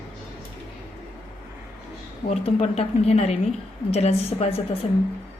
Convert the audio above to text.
वरतून पण टाकून घेणार आहे मी, ज्याला जसं पाहिजे तसं.